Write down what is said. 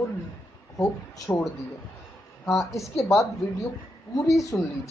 Hope छोड़ दी है। हाँ, इसके बाद वीडियो पूरी सुन लीजिए।